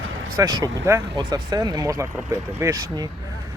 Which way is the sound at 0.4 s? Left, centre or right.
Right.